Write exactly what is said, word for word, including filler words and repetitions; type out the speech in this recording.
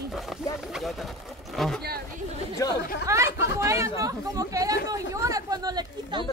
Oh. Ay, como ella no, como que ella no llora cuando le quitan.